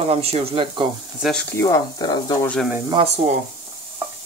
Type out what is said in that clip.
Nam się już lekko zeszkliła. Teraz dołożymy masło.